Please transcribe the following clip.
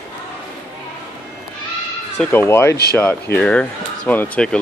Take a wide shot here. Just want to take a